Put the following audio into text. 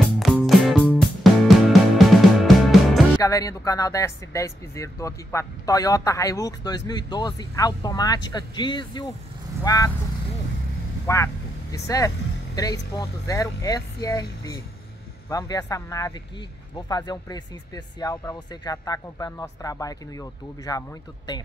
Galerinha do canal da S10 Piseiro, tô aqui com a Toyota Hilux 2012 automática diesel 4x4, que serve? 3.0 SRV. Vamos ver essa nave aqui. Vou fazer um precinho especial para você que já está acompanhando nosso trabalho aqui no YouTube já há muito tempo.